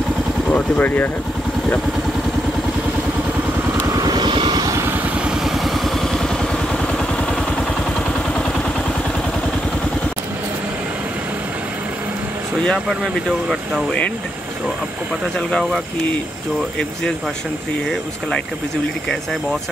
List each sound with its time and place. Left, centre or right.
0.5 s speech: centre
3.9 s vehicle: right
4.6 s vehicle: right
5.2 s vehicle: centre
12.7 s speech: centre